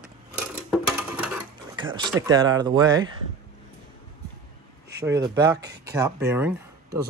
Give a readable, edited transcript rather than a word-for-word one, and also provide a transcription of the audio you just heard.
Kind of stick that out of the way. Show you the back cap bearing. Does